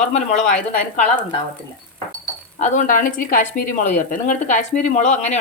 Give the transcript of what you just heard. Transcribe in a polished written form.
Normal മുളകായതുകൊണ്ട് അതിന് colour ഉണ്ടാവത്തില്ല. അതുകൊണ്ടാണ് ഇച്ചിരി കാശ്മീരി മുളക് ചേർത്തത്. നിങ്ങളടുത്ത് കാശ്മീരി മുളക് അങ്ങനെ.